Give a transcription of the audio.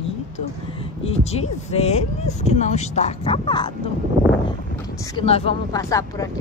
E diz eles que não está acabado. Diz que nós vamos passar por aqui.